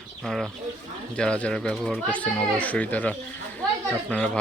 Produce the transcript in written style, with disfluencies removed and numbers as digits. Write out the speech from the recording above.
আপনারা যারা যারা ব্যবহার করছেন অবশ্যই তারা আপনারা।